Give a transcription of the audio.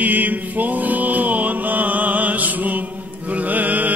Νυμφώνα σου.